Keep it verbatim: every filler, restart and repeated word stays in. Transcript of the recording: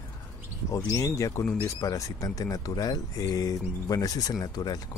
O bien ya con un desparasitante natural, eh, bueno, ese es el natural.